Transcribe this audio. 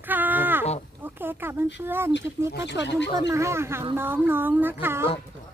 ค่ะ โอเคค่ะเพื่อนๆคลิปนี้ก็ชวนเพื่อนๆมาให้อาหารน้องๆนะคะ